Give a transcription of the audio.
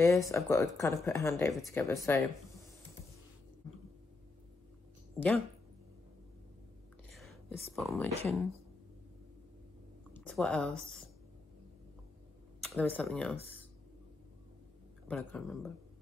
This, I've got to kind of put a handover together, so yeah. This spot on my chin. So what else? There was something else, but I can't remember.